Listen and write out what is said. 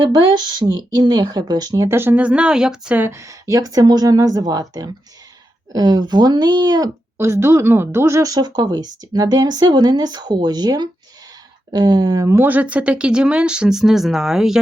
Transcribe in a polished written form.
ХБшні і не ХБшні. Я навіть не знаю, як це можна назвати. Вони ось ну, дуже шовковисті. На ДМС вони не схожі. Може, це такі Dimensions, не знаю. Я